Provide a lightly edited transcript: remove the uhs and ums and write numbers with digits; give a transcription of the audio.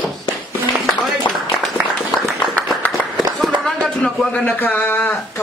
So unaonanga tunakuanga na ka.